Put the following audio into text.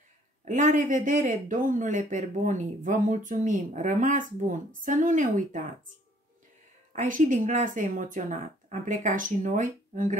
La revedere, domnule Perboni, vă mulțumim, rămas bun, să nu ne uitați. A ieșit din clasă emoționat. Am plecat și noi,